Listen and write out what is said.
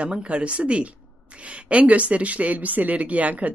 Adamın karısı değil. En gösterişli elbiseleri giyen kadın.